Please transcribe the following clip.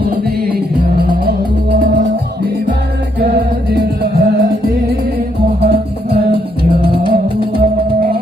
Ya Allah, ببركة الهادي محمد يا الله.